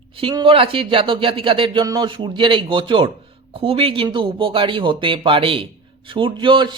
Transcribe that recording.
সিংহ রাশির জাতক জাতিকাদের জন্য সূর্যের এই গোচর খুবই কিন্তু উপকারী হতে পারে। সূর্য